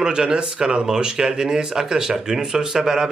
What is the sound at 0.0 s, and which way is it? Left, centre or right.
Speech, centre.